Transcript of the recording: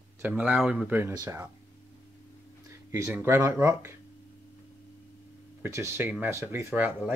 So Malawi Mbuna setup. Using granite rock, which is seen massively throughout the lake.